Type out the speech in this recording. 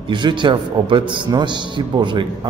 i życia w obecności Bożej.